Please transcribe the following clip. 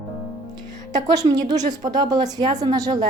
Також мені дуже сподобалась в'язана жилетка.